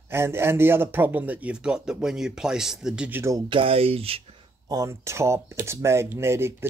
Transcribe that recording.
And the other problem that you've got, that when you place the digital gauge on top, it's magnetic. The